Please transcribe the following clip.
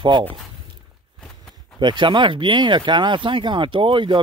Fort. Fait que ça marche bien, le 45 en taille, là.